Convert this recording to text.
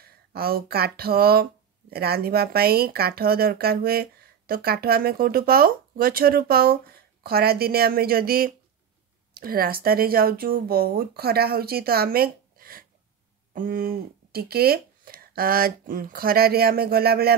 ଆଉ କାଠ, ରାନ୍ଧିବା ପାଇଁ କାଠ ଦରକାର ହୁଏ। ତ କାଠ ଆମେ କେଉଁଠୁ ପାଉ? ଗଛରୁ ପାଉ। ଖରାଦିନେ ଆମେ ଯଦି ରାସ୍ତାରେ ଯାଉଛୁ, ବହୁତ ଖରା ହେଉଛି, ତ ଆମେ ଟିକେ ଖରାରେ ଆମେ ଗଲାବେଳେ।